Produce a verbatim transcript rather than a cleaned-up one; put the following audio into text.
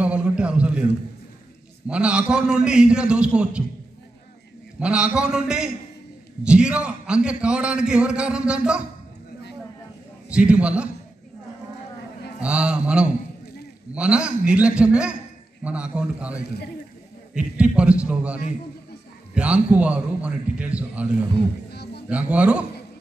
పగలగొట్టే అవసరం లేదు. మన అకౌంట్ నుండి ఈజీగా దోసుకోవచ్చు. మన అకౌంట్ నుండి జీరో అంకె కావడానికి ఎవరు కారణం? దాంట్లో చీటింగ్ వల్ల ఆ, మనం మన నిర్లక్ష్యమే మన అకౌంట్ కాలవుతుంది. ఎట్టి పరిస్థితుల్లో కానీ బ్యాంకు వారు మన డీటెయిల్స్ అడగరు. బ్యాంకు వారు.